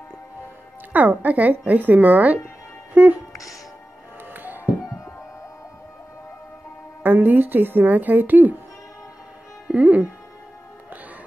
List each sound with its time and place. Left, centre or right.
0.9 s speech: right
2.9 s music: right
4.3 s music: right
4.8 s music: left
7.0 s speech: right
9.7 s speech: right